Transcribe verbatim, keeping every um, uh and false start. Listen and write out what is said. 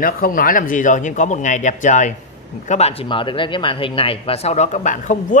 Nó không nói làm gì rồi, nhưng có một ngày đẹp trời các bạn chỉ mở được lên cái màn hình này và sau đó các bạn không vuốt.